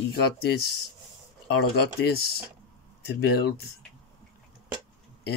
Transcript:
He got this, or I got this to build.